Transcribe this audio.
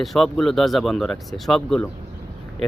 সবগুলো দরজা বন্ধ রাখছে, সবগুলো।